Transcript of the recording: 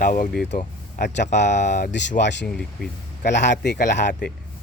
Tawag dito. At saka dishwashing liquid. Kalahati, kalahati.